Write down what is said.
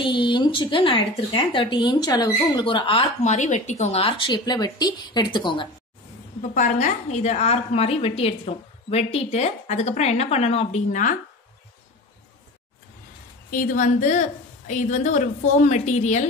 இன்ச்சுக்கு நான் எடுத்திருக்கேன். 30 இன்ச் அளவுக்கு உங்களுக்கு ஒரு ஆர்க் மாதிரி வெட்டிக்கோங்க. ஆர்க் ஷேப்ல வெட்டி எடுத்துக்கோங்க. இப்போ பாருங்க, இது ஆர்க் மாதிரி வெட்டி எடுத்துட்டோம். வெட்டிட்டு அதுக்கப்புறம் என்ன பண்ணணும் அப்படின்னா, இது வந்து ஒரு ஃபோம் மெட்டீரியல்.